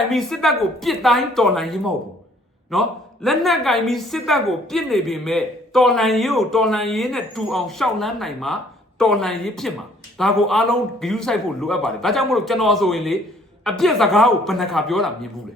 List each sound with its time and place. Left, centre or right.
0.1 s a woman's voice: centre